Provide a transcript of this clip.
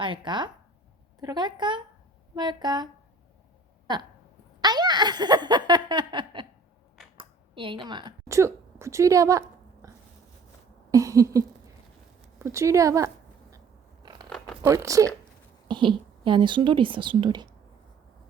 말까? 들어갈까? 말까? 아, 아야! 야, 이놈아. 부추 이리 와봐. 부추 이리 와봐. 옳지. 이 안에 순돌이 있어, 순돌이.